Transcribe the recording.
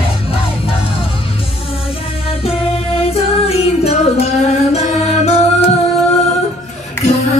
やがてジョイントママも。